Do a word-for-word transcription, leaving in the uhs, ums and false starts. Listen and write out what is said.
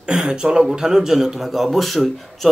চলক ওঠানোর জন্য তোমাকে অবশ্যই।